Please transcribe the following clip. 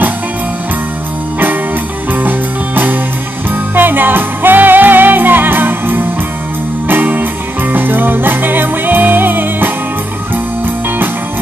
Hey now, hey now, don't let them win.